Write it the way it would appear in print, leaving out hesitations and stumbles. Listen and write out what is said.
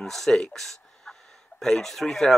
6, page